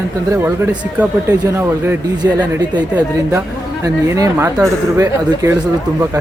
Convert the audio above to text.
ಅಂತಂದರೆ ಒಳಗಡೆ ಸಿಕ್ಕಾಪಟ್ಟೆ ಜನ, ಒಳಗಡೆ DJ ಎಲ್ಲ ನಡೀತೈತೆ. ಅದರಿಂದ ನಾನು ಏನೇ ಮಾತಾಡಿದ್ರು ಅದು ಕೇಳಿಸೋದು ತುಂಬ ಕಷ್ಟ.